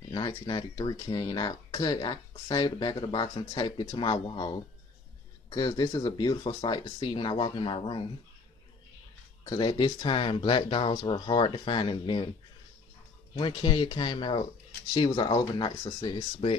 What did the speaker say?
1993 Kenya. And I saved the back of the box and taped it to my wall. Because this is a beautiful sight to see when I walk in my room. Because at this time, black dolls were hard to find. And then when Kenya came out, she was an overnight success. But